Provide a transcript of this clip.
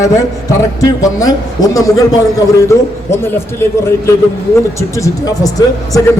Correct വന്ന് ഒന്ന് മുകൾ ഭാഗം കവർ ചെയ്തു, ഒന്ന് ലെഫ്റ്റിലേക്കും റൈറ്റിലേക്കും മൂന്ന് ചുറ്റ് ചുറ്റുക. First, second.